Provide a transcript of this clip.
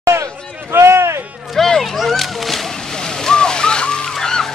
3, go!